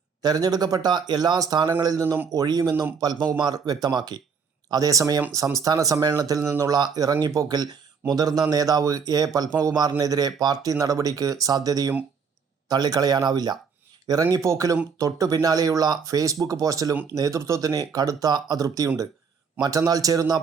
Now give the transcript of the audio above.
തെരഞ്ഞെടുക്കപ്പെട്ട എല്ലാ സ്ഥാനങ്ങളിൽ നിന്നും ഒഴിയുമെന്നും പത്മകുമാർ വ്യക്തമാക്കി. അതേസമയം സംസ്ഥാന സമ്മേളനത്തിൽ നിന്നുള്ള ഇറങ്ങിപ്പോക്കിൽ മുതിർന്ന നേതാവ് എ പത്മകുമാറിനെതിരെ പാർട്ടി നടപടിക്ക് സാധ്യതയും തള്ളിക്കളയാനാവില്ല. ഇറങ്ങിപ്പോക്കിലും തൊട്ടു പിന്നാലെയുള്ള ഫേസ്ബുക്ക് പോസ്റ്റിലും നേതൃത്വത്തിന് കടുത്ത അതൃപ്തിയുണ്ട്. മറ്റന്നാൾ ചേരുന്ന